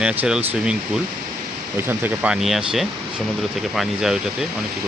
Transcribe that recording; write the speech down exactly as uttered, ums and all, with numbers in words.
Natural swimming pool, ওইখান থেকে পানি আসে, সমুদ্র থেকে পানি যায় ওইটাতে অনেক।